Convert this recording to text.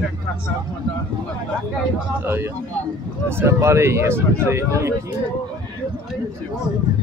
Aí, ó. Essa é a pareinha, esse bezerrinho aqui.